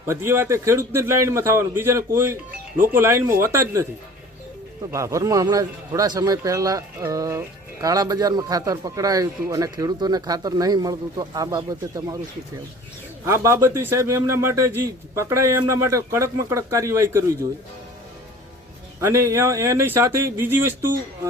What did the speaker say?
બધી વાતે ખેડૂતને જ લાઈનમાં થવાનું, બીજાને કોઈ લોકો લાઈનમાં હોતા જ નથી. તો ભાભરમાં હમણાં થોડા સમય પહેલાં કાળા બજારમાં ખાતર પકડાયું હતું અને ખેડૂતોને ખાતર નહીં મળતું, તો આ બાબતે તમારું શું કહેવું? આ બાબતે સાહેબ, એમના માટે જે પકડાય એમના માટે કડકમાં કડક કાર્યવાહી કરવી જોઈએ. અને એની સાથે બીજી વસ્તુ.